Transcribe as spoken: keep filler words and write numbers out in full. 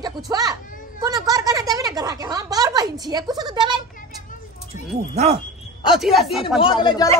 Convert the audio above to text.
के कुछो कोनो कर कना देबै ना गढ़ा के, हम बड़ बहिन छियै, कुछो तो देबै। चुप ना। अथी दिन भ गेलै।